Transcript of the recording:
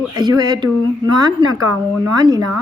အရွယ်တူနွားနှစ်ကောင်ကိုနွားညီနောင်။